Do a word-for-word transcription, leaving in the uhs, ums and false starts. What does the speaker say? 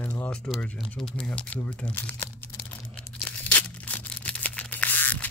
And Lost Origins, opening up Silver Tempest.